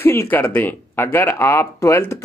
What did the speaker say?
Fill कर दें। अगर आप 12th।